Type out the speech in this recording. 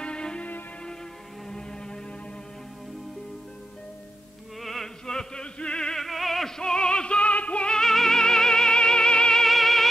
Et j'étais une chose à toi.